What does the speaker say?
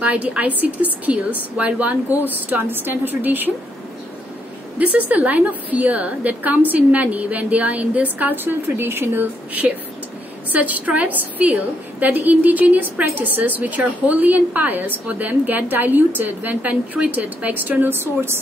By the ICT skills while one goes to understand her tradition? This is the line of fear that comes in many when they are in this cultural traditional shift. Such tribes feel that the indigenous practices which are holy and pious for them get diluted when penetrated by external sources.